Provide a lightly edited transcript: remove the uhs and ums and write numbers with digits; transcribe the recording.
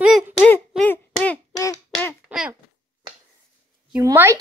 You might